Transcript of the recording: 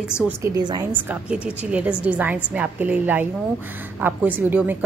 Suits के designs काफ़ी अच्छी अच्छी लेटेस्ट डिज़ाइंस मैं आपके लिए लाई हूँ। आपको इस वीडियो में।